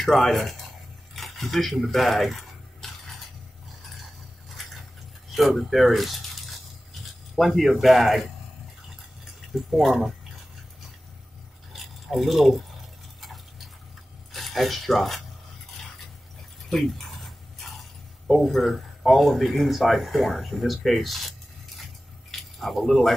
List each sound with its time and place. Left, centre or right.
0.0 s speech: centre
1.1 s a sound: centre
4.5 s a sound: centre
9.5 s speech: centre
11.7 s drip: centre
13.2 s tick-tock: centre
14.3 s speech: centre
16.6 s dog: centre
18.2 s speech: centre
22.3 s a sound: centre